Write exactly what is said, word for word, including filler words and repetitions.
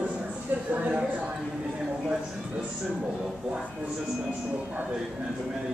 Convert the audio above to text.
During that time, he became a legend, a symbol of black resistance to apartheid and to many.